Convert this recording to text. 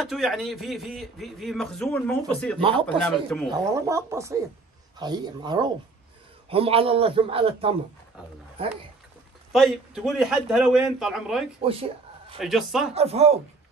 يعني في مخزون ما هو بسيط. ما هو بسيط. التمور. لا والله ما هو بسيط، هي معروف، هم على الله ثم على التمر. الله. طيب تقولي حدها لوين طال عمرك؟ وش الجصة؟ الفوق.